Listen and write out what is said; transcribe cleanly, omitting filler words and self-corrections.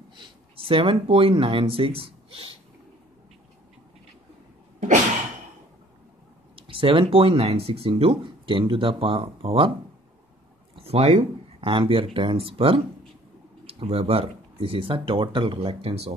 7.96 into 10 to the power 5 ampere turns per Weber. This is a total reluctance of.